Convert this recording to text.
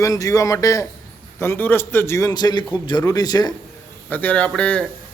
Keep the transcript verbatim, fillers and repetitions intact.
જીવન જીવવા માટે તંદુરસ્ત જીવનશૈલી ખૂબ જરૂરી છે. અત્યારે આપણે.